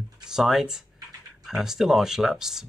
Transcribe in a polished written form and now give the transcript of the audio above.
Side, still ArchLabs.